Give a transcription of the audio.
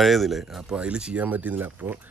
മഴയെന്നില്ലേ, അപ്പോൾ അതിൽ ചെയ്യാൻ പറ്റുന്നില്ല. അപ്പോൾ